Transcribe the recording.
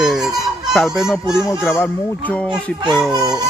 Tal vez no pudimos grabar mucho, sí, pero.